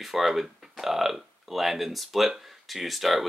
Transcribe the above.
Before I would land in Split to start with.